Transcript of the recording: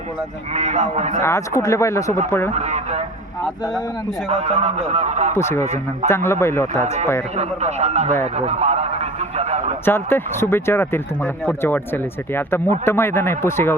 आज कुठल्या बैलासोबत पडला? पुसेगावचा नंद. पुसेगावचा नंद. चांगला बैल होता आज पायर. बर बर, चालतंय. शुभेच्छा राहतील तुम्हाला पुढच्या वाटचालीसाठी. आता मोठं मैदान आहे पुसेगाव.